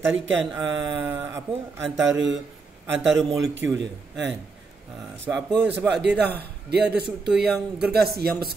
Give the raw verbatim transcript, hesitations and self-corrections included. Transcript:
Tarikan uh, apa antara antara molekul dia kan. Ha, sebab apa? Sebab dia dah dia ada struktur yang gergasi yang.